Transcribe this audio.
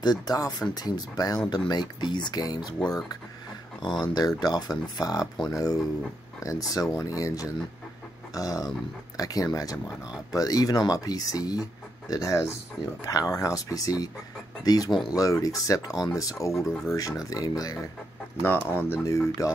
The Dolphin team's bound to make these games work on their Dolphin 5.0 and so on engine. I can't imagine why not. But even on my PC that has, you know, a powerhouse PC, these won't load except on this older version of the emulator, not on the new